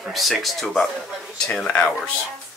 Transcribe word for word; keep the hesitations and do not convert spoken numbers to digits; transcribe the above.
From six to about ten hours.